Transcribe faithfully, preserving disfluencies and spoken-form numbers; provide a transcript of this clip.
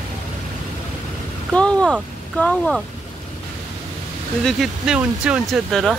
कौवा कौवा, ये देखिए इतने ऊंचे ऊंचे दरख्त।